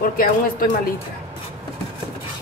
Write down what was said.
Porque aún estoy malita.